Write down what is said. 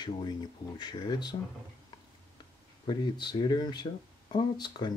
Чего и не получается. Прицеливаемся, отсканируем.